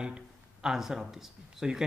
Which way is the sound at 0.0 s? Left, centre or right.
Centre.